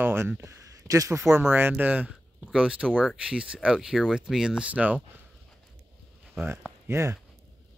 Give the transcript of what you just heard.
And just before Miranda goes to work, she's out here with me in the snow. But yeah.